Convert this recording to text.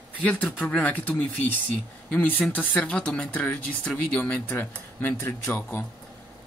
Più che altro il problema è che tu mi fissi. Io mi sento osservato mentre registro video, mentre gioco.